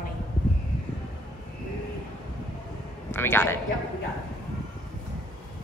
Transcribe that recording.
And we got it. Yep, we got it.